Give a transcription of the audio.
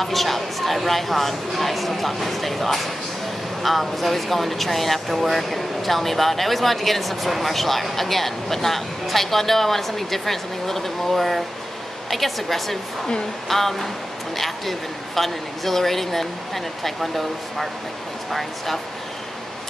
Coffee shop. This guy, Raihan, I still talk to this day, he's awesome. Was always going to train after work and telling me about it. I always wanted to get in some sort of martial art, again, but not Taekwondo. I wanted something different, something a little bit more, I guess, aggressive, and active and fun and exhilarating than kind of Taekwondo, smart, like point sparring stuff.